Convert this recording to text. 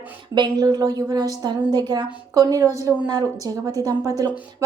బెంగళూరులో యువరాజ్ తరుణ్ దగ్గర కొన్ని రోజులు ఉన్నారు జగపతి దంపతులు.